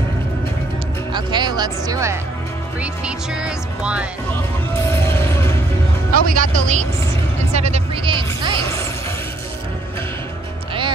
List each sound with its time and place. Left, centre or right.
1.1 s music: centre
4.9 s music: centre
6.1 s speech: right